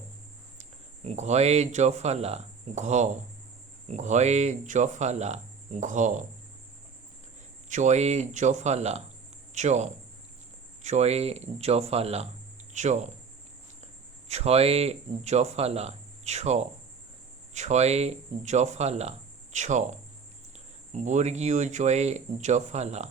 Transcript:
ঘয়ে জফলা ঘ, ঘয়ে জফলা ঘ, চয়ে জফলা চ, চয়ে জফলা চ, ছয়ে জফলা ছ, ছয়ে জফলা ছ, বর্গীয় জয়ে জফলা।